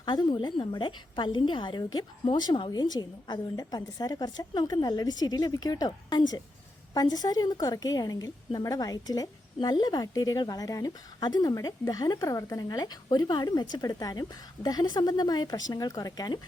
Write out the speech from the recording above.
അതുമൂലം നമ്മുടെ പല്ലിൻ്റെ ആരോഗ്യം മോശമാവുകയും ചെയ്യുന്നു. അതുകൊണ്ട് പഞ്ചസാര കുറച്ചാൽ നമുക്ക് നല്ലൊരു ചിരി ലഭിക്കും കേട്ടോ. 5, പഞ്ചസാര ഒന്ന് കുറയ്ക്കുകയാണെങ്കിൽ നമ്മുടെ വയറ്റിലെ നല്ല ബാക്ടീരിയകൾ വളരാനും അത് നമ്മുടെ ദഹന പ്രവർത്തനങ്ങളെ ഒരുപാട് മെച്ചപ്പെടുത്താനും ദഹന സംബന്ധമായ പ്രശ്നങ്ങൾ കുറയ്ക്കാനും.